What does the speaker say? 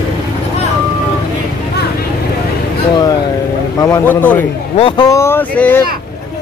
Wah, paman teman-teman. Wow, sip.